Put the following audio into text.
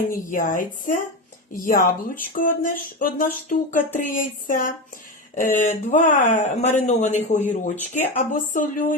Яйця, яблучко одна штука, три яйця, два маринованих огірочки або сольоні.